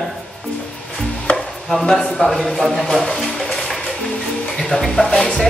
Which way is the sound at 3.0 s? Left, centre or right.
Centre.